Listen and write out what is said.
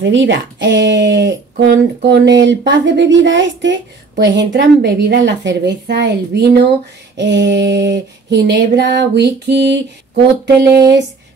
Bebida. Con el pack de bebida este, pues entran bebidas, la cerveza, el vino, ginebra, whisky, cócteles.